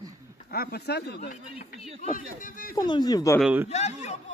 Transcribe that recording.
А, по центру, да? По нозі вдарили.